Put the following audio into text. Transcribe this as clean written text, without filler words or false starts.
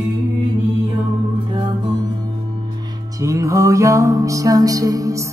与你有的梦，今后要向谁？